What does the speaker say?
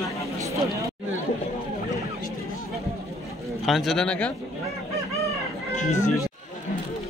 Qanchadan ekan? 250.